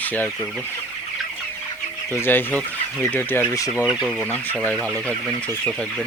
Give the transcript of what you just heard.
Share করব। তো যাই হোক, ভিডিওটি আর বেশি বড় করব না। সবাই ভালো থাকবেন, সুস্থ থাকবেন।